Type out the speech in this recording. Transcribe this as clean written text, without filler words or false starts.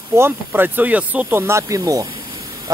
Помп працює суто на піну.